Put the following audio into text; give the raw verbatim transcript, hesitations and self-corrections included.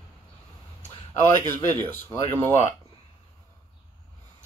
I like his videos. I like them a lot.